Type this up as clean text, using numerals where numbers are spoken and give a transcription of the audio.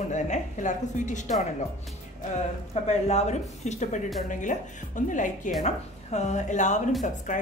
തന്നെ എല്ലാവർക്കും സ്വീറ്റ് ഇഷ്ടമാണല്ലോ. അപ്പോൾ എല്ലാവരും ഇഷ്ടപ്പെട്ടിട്ടുണ്ടെങ്കിൽ ഒന്ന് ലൈക്ക് ചെയ്യണം, എല്ലാവരും സബ്സ്ക്രൈബ്.